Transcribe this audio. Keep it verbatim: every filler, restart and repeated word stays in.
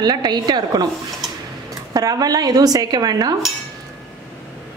நல்லா டைட்டாக இருக்கணும். ரவெல்லாம் எதுவும் சேர்க்க வேண்டாம்.